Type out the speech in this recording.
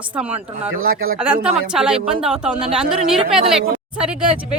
వస్తామంటున్నారు. అదంతా మాకు చాలా ఇబ్బంది అవుతా ఉందండి. అందరూ నిరుపేదలు ఎక్కువ సరిగ్గా.